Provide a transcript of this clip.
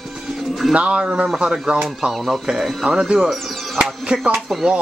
Now I remember how to ground pound. Okay, I'm gonna do a kick off the wall.